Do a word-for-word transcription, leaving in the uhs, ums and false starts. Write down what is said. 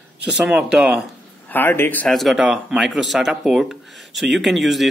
So some of the hard disk has got a micro SATA port, so you can use this.